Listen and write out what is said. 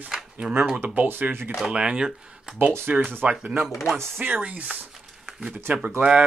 You remember with the Bolt series, you get the lanyard. Bolt series is like the #1 series. You get the tempered glass.